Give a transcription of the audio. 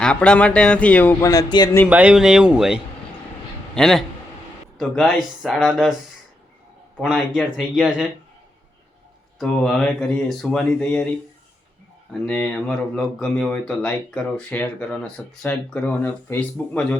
આપણા માટે નથી એવું, પણ અત્યારની બાયુને એવું હોય, હે ને? તો ગાઈસ, 10:30, 10:45 થઈ ગયા છે, તો હવે કરીએ સુવાની તૈયારી. અને અમારો બ્લોગ ગમ્યો હોય તો લાઈક કરો, શેર કરો અને સબસ્ક્રાઈબ કરો અને ફેસબુકમાં જો.